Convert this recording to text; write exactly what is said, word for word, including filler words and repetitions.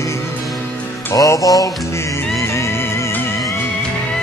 of all kings.